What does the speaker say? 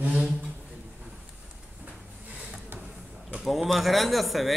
Lo pongo más grande o se ve.